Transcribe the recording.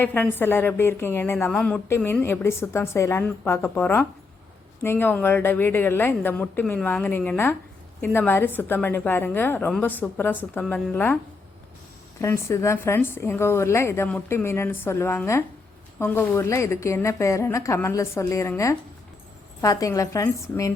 Hi friends, எல்லோரும் எப்படி இருக்கீங்கன்னு நம்ம முட்டி மீன் எப்படி சுத்தம் செய்யலான்னு பார்க்க போகிறோம். நீங்கள் உங்களோட வீடுகளில் இந்த முட்டி மீன் வாங்குனீங்கன்னா இந்த மாதிரி சுத்தம் பண்ணி பாருங்கள். ரொம்ப சூப்பராக சுத்தம் பண்ணலாம் ஃப்ரெண்ட்ஸ். இதுதான் ஃப்ரெண்ட்ஸ், எங்கள் ஊரில் இதை முட்டி மீனுன்னு சொல்லுவாங்க. உங்கள் ஊரில் இதுக்கு என்ன பேருன்னு கமெண்டில் சொல்லிடுங்க. பார்த்தீங்களா ஃப்ரெண்ட்ஸ், மீன்.